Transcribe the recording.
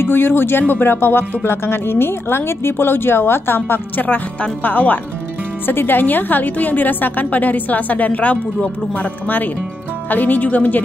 Diguyur hujan beberapa waktu belakangan ini, langit di Pulau Jawa tampak cerah tanpa awan. Setidaknya hal itu yang dirasakan pada hari Selasa dan Rabu 20 Maret kemarin. Hal ini juga menjadi